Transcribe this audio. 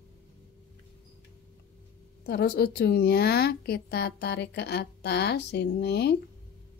Terus ujungnya kita tarik ke atas ini.